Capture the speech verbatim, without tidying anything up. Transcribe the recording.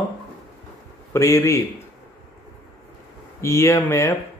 પ્રેરિત ઈએમએફ.